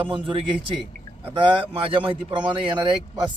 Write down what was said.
मंजुरी घ्यायची. आता माझ्या माहितीप्रमाणे येणाऱ्या एक 5